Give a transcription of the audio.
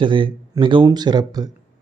மிகவும் சிறப்பு.